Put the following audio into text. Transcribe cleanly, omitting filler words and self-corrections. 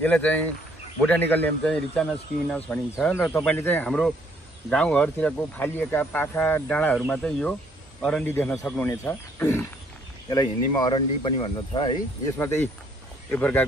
यसलाई चाहिँ botanical name चाहिँ रिचानस किनस भनिन्छ र तपाईँले चाहिँ हाम्रो गाउँघरतिरको फालिएका पाखा डाँडाहरूमा चाहिँ यो अरन्डी देख्न सक्नुहुनेछ। यसलाई हिन्दीमा अरन्डी पनि भन्दछ है। यसमा चाहिँ यो प्रकार।